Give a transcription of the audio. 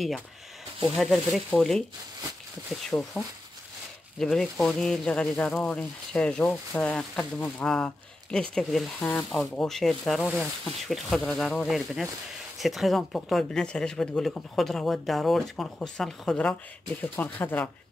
وهذا البريكولي كما كتشوفوا، البريكولي اللي غادي ضروري نحتاجو فنقدمو مع les steaks ديال اللحم أو ال brochettes. ضروري غتكون شوية الخضرة ضروري البنات، c'est très important البنات. علاش بغيت نقول لكم الخضرة هو ضروري تكون، خصوصا الخضرة اللي كتكون خضرة.